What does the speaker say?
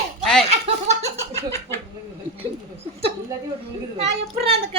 ஏய். நான் எப்படி அந்த.